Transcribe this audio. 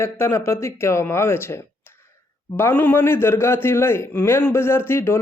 એકતાના પ્રતીક કહેવામાં આવે છે. બાનુમાની દરગાહથી લઈ મેન બજારથી.